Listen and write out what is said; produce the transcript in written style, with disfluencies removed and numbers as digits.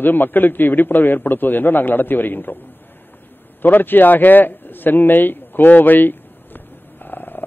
மக்களுக்கு விழிப்புணர்வு ஏற்படுத்துவது என்று நாங்கள் நடத்தி வருகின்றோம். தொடர்ச்சியாக சென்னை, கோவை,